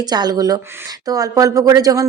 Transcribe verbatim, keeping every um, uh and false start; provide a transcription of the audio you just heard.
চালগুলো। তো অল্প অল্প করে যখন।